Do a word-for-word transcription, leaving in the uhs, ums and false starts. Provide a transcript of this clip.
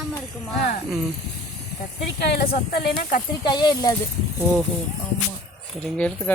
இருக்குமா? ம். கத்திரிக்காயில சொத்தை இல்லைன்னா கத்திரிக்காயே இல்லாது. ஓஹோ. ஆமா. சரி, இங்கே எடுத்து.